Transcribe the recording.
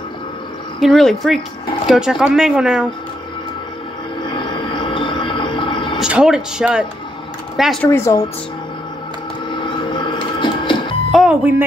Getting really freaky. Go check on Mangle now. Just hold it shut. Faster results. Oh, we made.